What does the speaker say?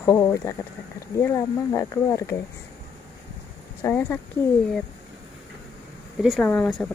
Oh, cakar-cakar. Dia lama nggak keluar guys, soalnya sakit. Jadi selama masa